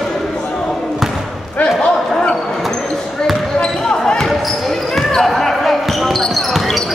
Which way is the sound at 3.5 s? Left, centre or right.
Left.